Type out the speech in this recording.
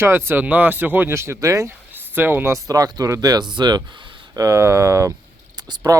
На сьогоднішній день це у нас трактор іде з